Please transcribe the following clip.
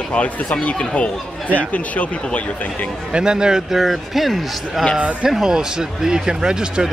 Products to something you can hold, so you can show people what you're thinking. And then there are pins, pinholes so that you can register.